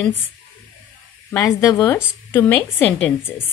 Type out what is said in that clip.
Match the words to make sentences.